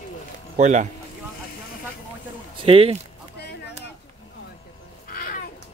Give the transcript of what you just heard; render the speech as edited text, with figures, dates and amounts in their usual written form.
Hola. Sí.